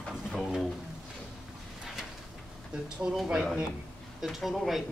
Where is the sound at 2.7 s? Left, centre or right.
Centre.